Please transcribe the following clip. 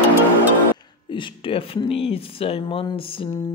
Stephanie Simmons.